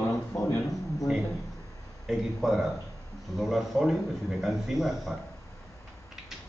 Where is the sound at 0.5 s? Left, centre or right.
Left.